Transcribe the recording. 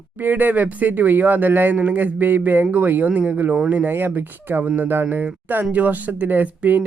SBIയുടെ website വഴിയോ അതല്ല എന്നുണ്ടെങ്കിൽ SBI bank വഴിയോ നിങ്ങൾക്ക് ലോണിനായി അപേക്ഷിക്കാവുന്നതാണ്. 5 വർഷത്തിലെ SBIന്റെ.